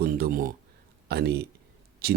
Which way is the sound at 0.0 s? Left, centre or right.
Right.